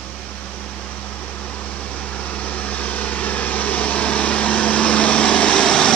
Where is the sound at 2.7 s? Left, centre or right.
Left.